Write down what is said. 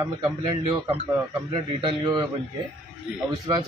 हमें कंप्लेंट लियो, complaint return लियो है बोल के। और उसके बाद।